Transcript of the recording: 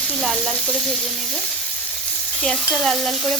একটু লাল লাল করে ভেজে নেব। পেঁয়াজটা লাল লাল করে।